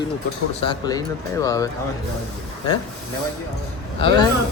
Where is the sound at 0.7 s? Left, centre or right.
Centre.